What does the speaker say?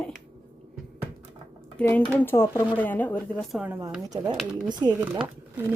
ഗ്രൈൻഡറും ചോപ്പറും കൂടെ ഞാൻ ഒരു ദിവസമാണ് വാങ്ങിച്ചത്, യൂസ് ചെയ്തില്ല. ഇനി.